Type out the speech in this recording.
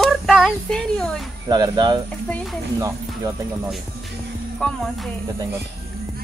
Importa, en serio. La verdad, Estoy interesada. No, yo tengo novia. ¿Cómo así? Yo tengo otra.